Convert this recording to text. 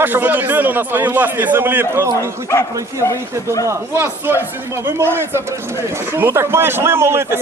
Що ви людину на своїй власній землі? Він хотів пройти, вийти до нас. У вас совісті нема, ви молитися прийшли. Ну так ми йшли молитися.